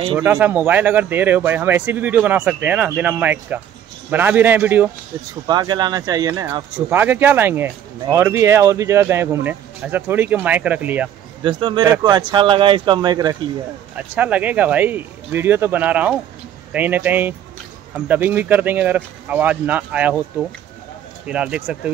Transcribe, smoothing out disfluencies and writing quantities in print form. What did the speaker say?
छोटा सा मोबाइल अगर दे रहे हो भाई, हम ऐसे भी वीडियो बना सकते हैं ना बिना माइक का, बना भी रहे हैं वीडियो। तो छुपा के लाना चाहिए ना आप। छुपा के क्या लाएंगे, और भी है, और भी जगह गए घूमने, ऐसा थोड़ी कि माइक रख लिया। दोस्तों मेरे को अच्छा लगा इसका माइक रख लिया। अच्छा लगेगा भाई, वीडियो तो बना रहा हूँ, कहीं ना कहीं हम डबिंग भी कर देंगे अगर आवाज़ ना आया हो तो। फिलहाल देख सकते हो।